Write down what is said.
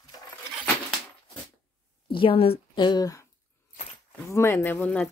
В мене вона.